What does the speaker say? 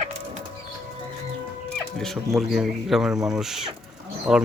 এসব মুরগি গ্রামের মানুষ পালন।